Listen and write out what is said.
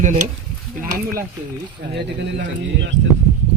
आहे. लहान मुलं असतात. या ठिकाणी लहान मुलं असतात.